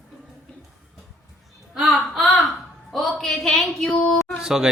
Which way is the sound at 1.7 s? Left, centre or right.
Centre.